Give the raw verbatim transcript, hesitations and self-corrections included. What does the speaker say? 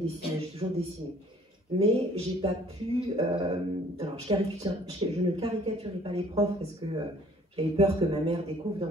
Dessiné, j'ai toujours dessiné. Mais j'ai pas pu. Euh, alors, je, caricature, je, je ne caricaturais pas les profs parce que euh, j'avais peur que ma mère découvre dans